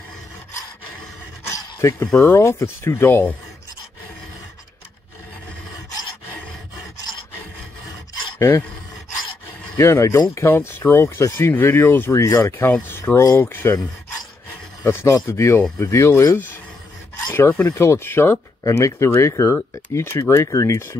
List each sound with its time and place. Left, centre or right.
1.5 s a sound: left
2.2 s speech: left
8.4 s speech: left
9.8 s speech: left
13.3 s speech: left
14.9 s speech: left
18.6 s speech: left